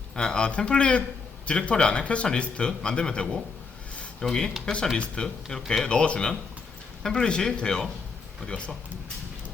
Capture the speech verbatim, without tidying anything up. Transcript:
아, 아, template 디렉터리 안에 question list 만들면 되고 여기 question list 이렇게 넣어주면 template이 돼요. 어디 갔어?